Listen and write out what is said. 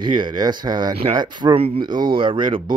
Yeah, that's how I, not from, oh, I read a book.